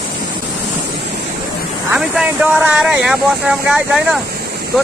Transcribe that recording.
हामी चाहिँ डराएर यहाँ बसेको गाइज होइन।